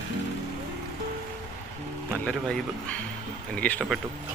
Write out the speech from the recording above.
നല്ലൊരു വൈബ്, എനിക്കിഷ്ടപ്പെട്ടു.